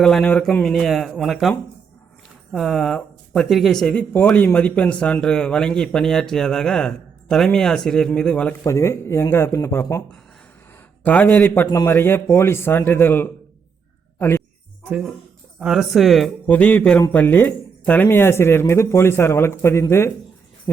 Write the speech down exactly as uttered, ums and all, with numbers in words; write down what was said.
அனைவருக்கும் இனிய வணக்கம். ஆஹ், பத்திரிகை செய்தி: போலி மதிப்பெண் சான்று வழங்கி பணியாற்றியதாக தலைமை ஆசிரியர் மீது வழக்கு பதிவு. எங்கே அப்படின்னு பார்ப்போம். காவேரிப்பட்டினம் அருகே போலி சான்றிதழ் அளித்து அரசு உதவி பெறும் பள்ளி தலைமை ஆசிரியர் மீது போலீசார் வழக்கு பதிந்து.